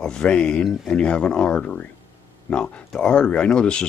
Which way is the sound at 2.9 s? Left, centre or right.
Centre.